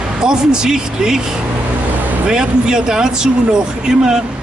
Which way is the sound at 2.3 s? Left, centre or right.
Centre.